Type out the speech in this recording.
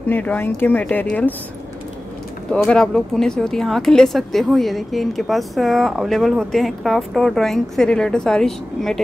अपने ड्राइंग के मटेरियल्स। तो अगर आप लोग पुणे से हो तो यहाँ आके ले सकते हो। ये देखिए इनके पास अवेलेबल होते हैं क्राफ्ट और ड्राइंग से रिलेटेड सारी।